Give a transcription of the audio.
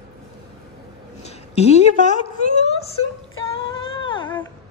Ih, bagus, suka.